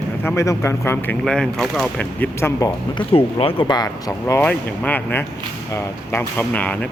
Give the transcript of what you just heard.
ถ้าไม่ต้องการความแข็งแรงเขาก็เอาแผ่นยิปซัมบอร์ดมันก็ถูก100กว่าบาท200อย่างมากนะ ตามความหนานะ